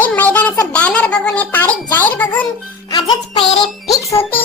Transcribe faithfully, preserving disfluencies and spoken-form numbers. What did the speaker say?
हे मैदानाचं बॅनर बघून, हे तारीख जाहीर बघून आजच पैरे फिक्स होतील.